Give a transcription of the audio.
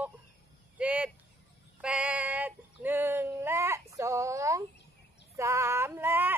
6 7 8 1 และ 2 3 และ